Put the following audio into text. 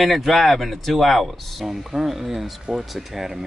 Minute drive into 2 hours. So I'm currently in Sports Academy.